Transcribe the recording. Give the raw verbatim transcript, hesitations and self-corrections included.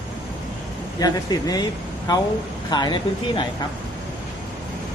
ยาเสพติดนี้เขาขายในพื้นที่ไหนครับ